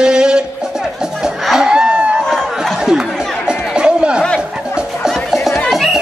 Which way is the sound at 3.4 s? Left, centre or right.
Centre.